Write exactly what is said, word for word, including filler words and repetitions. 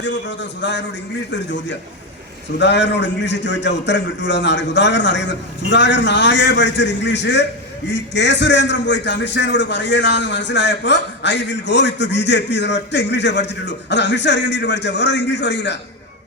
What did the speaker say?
പ്രവർത്തകൻ സുധാകരനോട് ഇംഗ്ലീഷിലൊരു ചോദ്യം. സുധാകരനോട് ഇംഗ്ലീഷിൽ ചോദിച്ചാൽ ഉത്തരം കിട്ടൂല എന്ന് അറിയും. സുധാകരൻ അറിയുന്നത്, സുധാകരൻ ആകെ പഠിച്ചൊരു ഇംഗ്ലീഷ് ഈ കെ സുരേന്ദ്രൻ പോയിട്ട് അമിത്ഷാനോട് പറയലാന്ന് മനസ്സിലായപ്പോ "I will go with B J P" എന്നൊരൊറ്റ ഇംഗ്ലീഷേ പഠിച്ചിട്ടുള്ളൂ. അത് അമിത്ഷാ അറിയേണ്ടിയിട്ട് പഠിച്ച, വേറൊരു ഇംഗ്ലീഷും അറിയില്ല.